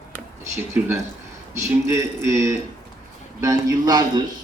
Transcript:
Teşekkürler. Şimdi ben yıllardır